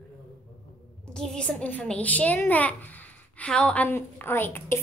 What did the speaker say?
give you some information that how I'm like, if